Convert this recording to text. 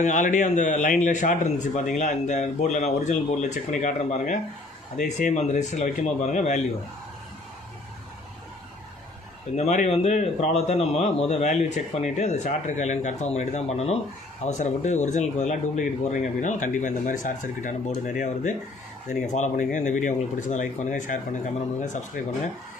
Already அந்த லைனில் short இருந்துச்சு பார்த்தீங்களா? இந்த போர்டில் நான் ஒரிஜினல் போர்டில் செக் பண்ணி காட்டுறேன் பாருங்கள். அதே சேம் அந்த ரெசிஸ்டரில் வைக்கும்போது பாருங்கள், வேல்யூ வரும். இந்த மாதிரி வந்து ப்ராப்ளத்தை நம்ம மொதல் வேல்யூ செக் பண்ணிவிட்டு அது ஷார்ட் இருக்கா இல்லைன்னு கன்ஃபார்ம் பண்ணிட்டு தான் பண்ணணும். அவசரப்பட்டு ஒரிஜினல் பதிலாக டூப்ளிகேட் போடுறீங்க அப்படின்னா கண்டிப்பாக இந்த மாதிரி ஷார்ட் சர்க்யூட்டான போர்டு நிறையா வருது. இதை நீங்கள் ஃபாலோ பண்ணிக்கங்க. இந்த வீடியோ உங்களுக்கு பிடிச்சதா லைக் பண்ணுங்கள், ஷேர் பண்ணுங்கள், கமெண்ட் பண்ணுங்கள், சப்ஸ்கிரைப் பண்ணுங்கள்.